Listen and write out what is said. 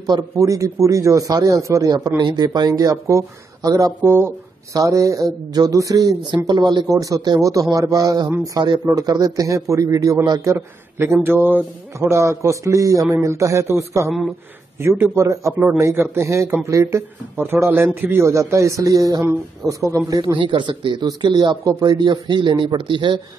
पर पूरी की पूरी जो सारे आंसर यहाँ पर नहीं दे पाएंगे आपको। अगर आपको सारे जो दूसरी सिंपल वाले कोड्स होते हैं वो तो हमारे पास हम सारे अपलोड कर देते हैं पूरी वीडियो बनाकर, लेकिन जो थोड़ा कॉस्टली हमें मिलता है तो उसका हम YouTube पर अपलोड नहीं करते हैं कंप्लीट, और थोड़ा लेंथी भी हो जाता है, इसलिए हम उसको कंप्लीट नहीं कर सकते। तो उसके लिए आपको PDF ही लेनी पड़ती है।